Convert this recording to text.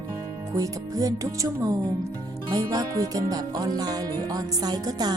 คุยกับเพื่อนทุกชั่วโมง ไม่ว่าคุยกันแบบออนไลน์หรือ onsite ก็ตาม